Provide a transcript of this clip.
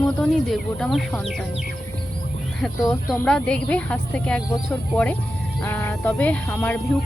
মতনই দেখবো, ওটা আমার সন্তান। তো তোমরা দেখবে আজ থেকে 1 বছর পরে। তবে আমার ভিউ।